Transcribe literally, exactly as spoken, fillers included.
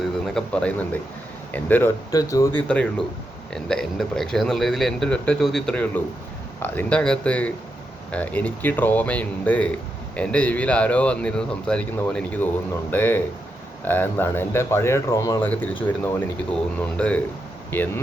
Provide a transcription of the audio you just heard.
എന്നൊക്കെ പറയുന്നുണ്ട്. എൻ്റെ ഒരു ഒറ്റ ചോദ്യം ഇത്രയേ ഉള്ളൂ. എൻ്റെ എൻ്റെ പ്രേക്ഷകൻ എന്നുള്ള രീതിയിൽ എൻ്റെ ഒരു ഒറ്റ ചോദ്യം ഇത്രയേ ഉള്ളൂ. അതിൻ്റെ അകത്ത് എനിക്ക് ട്രോമയുണ്ട്, എൻ്റെ ചെവിയിൽ ആരോ വന്നിരുന്ന് സംസാരിക്കുന്ന പോലെ എനിക്ക് തോന്നുന്നുണ്ട്, എന്താണ് എൻ്റെ പഴയ ട്രോമകളൊക്കെ തിരിച്ചു വരുന്ന പോലെ എനിക്ക് തോന്നുന്നുണ്ട് എന്ന്.